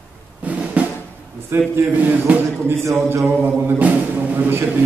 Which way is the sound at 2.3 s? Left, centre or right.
Centre.